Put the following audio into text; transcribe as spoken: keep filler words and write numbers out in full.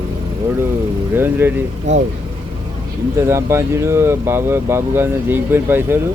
వాడు రేవంత్ రెడ్డి అవు. ఇంత సంపాదించుడు బాబు బాబు గారిని దిగిపోయిన పైసలు.